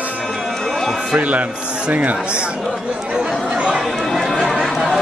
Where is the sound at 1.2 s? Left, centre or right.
Right.